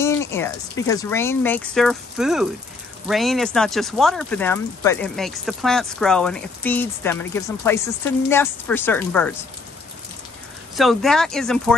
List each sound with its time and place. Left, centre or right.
0.0 s a sound: centre
0.8 s speech: centre
10.8 s speech: centre